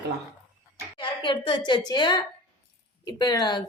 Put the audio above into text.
இறக்கி எடுத்து வச்சாச்சு. இப்போ.